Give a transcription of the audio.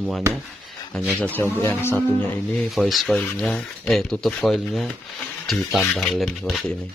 Semuanya. Hanya saja untuk yang satunya ini voice coilnya, tutup coilnya ditambah lem seperti ini.